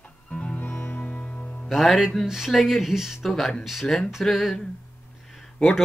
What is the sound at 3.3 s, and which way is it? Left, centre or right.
Speech, centre.